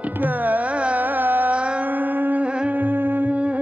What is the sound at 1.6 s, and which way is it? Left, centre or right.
Carnatic music, right.